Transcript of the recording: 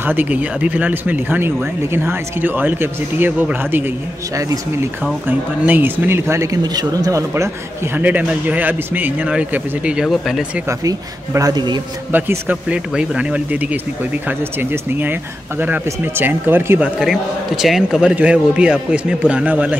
दी गई है। अभी फ़िलहाल इसमें लिखा नहीं हुआ है, लेकिन हाँ इसकी जो ऑयल कैपेसिटी है वो बढ़ा दी गई है। शायद इसमें लिखा हो कहीं पर, नहीं इसमें नहीं लिखा है, लेकिन मुझे शोरूम से मालूम पड़ा कि 100 ml जो है अब इसमें engine oil capacity जो है वो पहले से काफ़ी बढ़ा दी गई है। बाकी इसका प्लेट वही पुराने वाली दे दी गई, इसमें कोई भी खास चेंजेस नहीं आया। अगर आप इसमें चैन कवर की बात करें तो चैन कवर जो है वो भी आपको इसमें पुराना वाला।